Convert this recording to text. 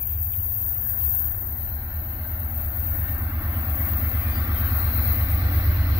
(no speech)